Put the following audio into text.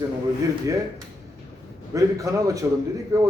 Olabilir diye böyle bir kanal açalım dedik ve o